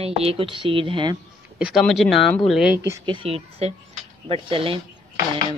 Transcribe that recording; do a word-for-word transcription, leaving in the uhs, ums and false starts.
ये कुछ सीड हैं, इसका मुझे नाम भूल गए किसके सीड से, बट चलें।